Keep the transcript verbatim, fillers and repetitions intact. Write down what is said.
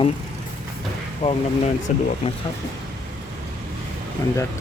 ำคลองดำเนินสะดวกนะครับ บรรยาก